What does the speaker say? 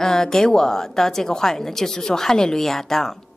给我的这个话语呢，就是说哈利路亚的。